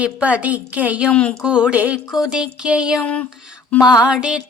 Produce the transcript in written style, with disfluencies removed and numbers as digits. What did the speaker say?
പതിക്കയും കൂടെ കുതിക്കയും മാടി.